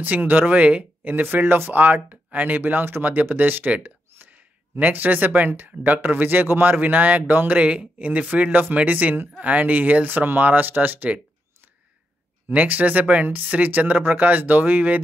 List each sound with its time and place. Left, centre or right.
0.0 s speech: right
7.5 s speech: right
12.5 s speech: right